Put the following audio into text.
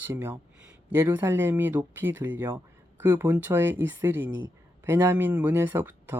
것이며 예루살렘이 높이 들려 그 본처에 있으리니 베냐민 문에서부터.